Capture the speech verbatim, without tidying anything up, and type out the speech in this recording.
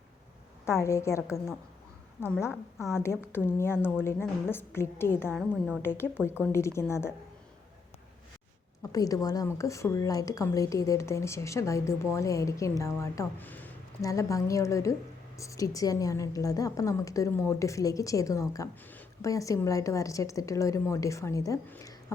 താഴേക്ക് ഇറക്കുന്നു. നമ്മൾ ആദ്യം തുന്നിയ നൂലിനെ നമ്മൾ സ്പ്ലിറ്റ് ചെയ്താണ് മുന്നോട്ടേക്ക് പോയിക്കൊണ്ടിരിക്കുന്നത്. അപ്പോൾ ഇതുപോലെ നമുക്ക് ഫുള്ളായിട്ട് കംപ്ലീറ്റ് ചെയ്തെടുത്തതിന് ശേഷം ദാ ഇതുപോലെ ആയിരിക്കും ഉണ്ടാവുക കേട്ടോ. നല്ല ഭംഗിയുള്ളൊരു സ്റ്റിച്ച് തന്നെയാണ് ഉള്ളത്. അപ്പോൾ നമുക്കിതൊരു മോട്ടിഫിലേക്ക് ചെയ്ത് നോക്കാം. അപ്പോൾ ഞാൻ സിമ്പിളായിട്ട് വരച്ചെടുത്തിട്ടുള്ള ഒരു മോട്ടിഫാണിത്.